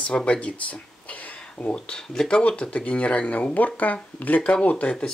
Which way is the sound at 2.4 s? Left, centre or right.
Left.